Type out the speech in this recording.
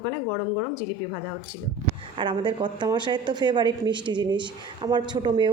ওখানে গরম গরম জিলিপি ভাজা হচ্ছিল। আর আমাদের কর্তামশাইয়ের তো ফেভারিট মিষ্টি জিনিস, আমার ছোটো মেয়েও।